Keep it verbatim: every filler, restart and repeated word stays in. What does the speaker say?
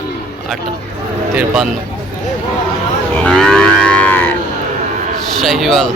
আট তিরপান্ন। শাহিওয়াল।